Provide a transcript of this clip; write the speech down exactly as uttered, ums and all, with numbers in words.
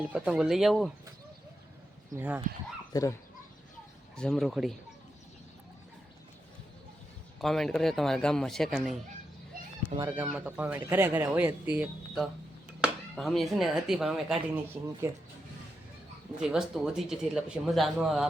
પતંગો લઈ આવું ને. હા, જરો જમરૂખડી. કોમેન્ટ કરજો તમારા ગામમાં છે કે નહીં. અમારા ગામમાં તો કોમેન્ટ ઘરે ઘરે હોય જ હતી એક તો. પણ અમે છે ને હતી, પણ અમે કાઢી નાખી, એમ કે જે વસ્તુ વધી જતી એટલે પછી મજા ન આવે.